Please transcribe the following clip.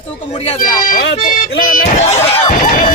தூக்க முடியாதுடா. இல்ல.